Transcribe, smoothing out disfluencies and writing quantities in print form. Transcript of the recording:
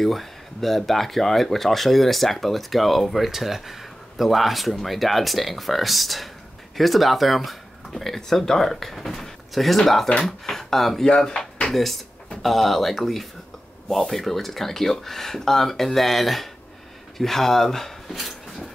The backyard, which I'll show you in a sec, but let's go over to the last room my dad's staying first. Here's the bathroom. Wait, it's so dark. So here's the bathroom. You have this like leaf wallpaper, which is kind of cute. And then you have